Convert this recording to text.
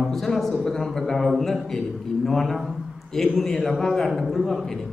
කුසලස්ස උපසම්පදාව වුණ කෙනෙක් ඉන්නවා නම් ඒ ගුණය ලබා ගන්න පුළුවන් කෙනෙක්.